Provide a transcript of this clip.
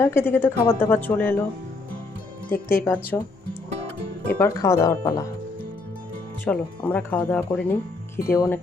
এদিকে তো খাবার দাবার চলে এলো, দেখতেই পাচ্ছ। এবার খাওয়া দাওয়ার পালা। চলো আমরা খাওয়া দাওয়া করে নিই, খিদেও অনেক।